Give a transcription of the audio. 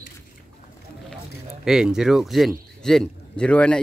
Jero Zin, Zin, jero enek.